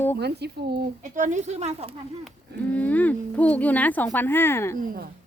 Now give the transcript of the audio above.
เหมือนสีฟู ไอตัวนี้ซื้อมา2,500 อืมถูกอยู่นะ2,500น่ะ อืม